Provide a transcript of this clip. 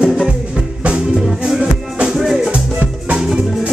Today, everybody got to pray.